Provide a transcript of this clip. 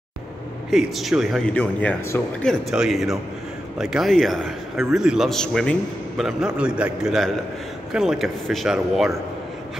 Hey, it's Chili. How you doing? Yeah, so I gotta tell you, you know, like I really love swimming, but I'm not really that good at it. I'm kind of like a fish out of water.